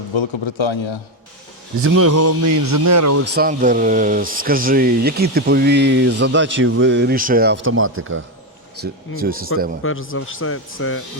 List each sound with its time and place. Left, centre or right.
0.1 s a man's voice: left
1.8 s speech: right
3.3 s speech: centre
9.8 s a man's voice: left